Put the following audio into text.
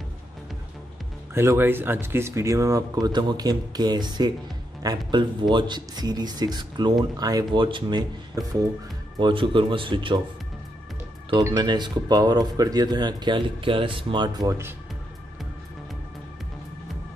Hello guys, आज की इस वीडियो में मैं आपको बताऊंगा कि हम कैसे Apple Watch Series 6 clone I watch में फ़ोन वॉच को करूँगा स्विच ऑफ। तो अब मैंने इसको पावर ऑफ कर दिया, तो यहाँ क्या लिख के आ रहा है, स्मार्ट वॉच।